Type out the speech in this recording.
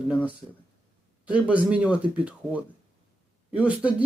Для населення. Треба змінювати підходи. І ось тоді.